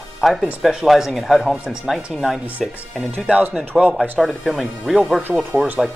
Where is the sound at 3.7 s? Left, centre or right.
Centre.